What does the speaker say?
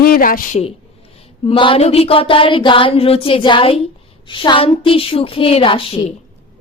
আসে। মানবিকতার গান রচে যাই শান্তি সুখের আসে।